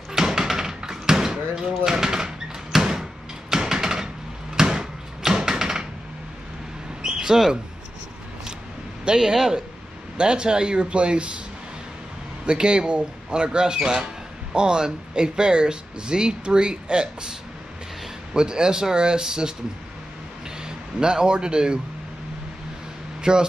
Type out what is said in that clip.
Very little effort. So, there you have it. That's how you replace the cable on a GrassFlap on a Ferris Z3X with the SRS system. Not hard to do. Trust.